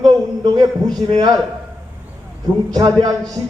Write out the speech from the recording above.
운동에 부심해야 할 중차대한 시기.